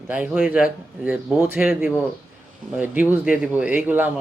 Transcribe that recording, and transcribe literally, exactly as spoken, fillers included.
যাই হয়ে যাক, যে বউ ছেড়ে দিব, ডিভোর্স দিয়ে দিব, এইগুলো আমার।